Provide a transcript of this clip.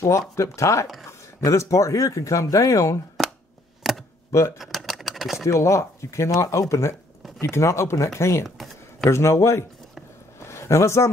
Locked up tight. Now this part here can come down, but it's still locked. You cannot open it. You cannot open that can. There's no way. Unless I'm